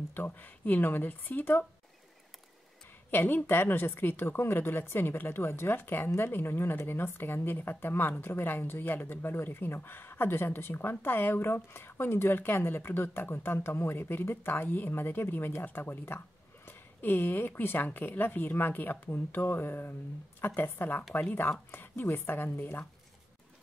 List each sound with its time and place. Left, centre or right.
0.1 s a woman's voice: left
3.1 s a woman's voice: left